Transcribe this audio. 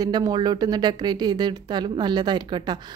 ഇതിന്റെ മുകളിലോട്ടൊന്ന് ഡെക്കറേറ്റ് ചെയ്തെടുത്താലും നല്ലതായിരിക്കും കേട്ടോ.